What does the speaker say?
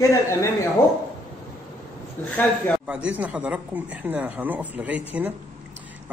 كده الامامي اهو، الخلفي. بعد اذن حضراتكم إحنا هنقف لغاية هنا.